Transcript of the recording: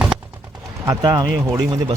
आता आम्ही होडीमध्ये.